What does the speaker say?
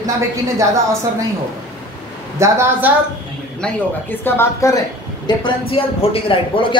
इतना भी कि ज़्यादा असर नहीं होगा, ज़्यादा असर नहीं होगा। किसका बात कर रहे हैं? Differential voting right. बोलो क्या?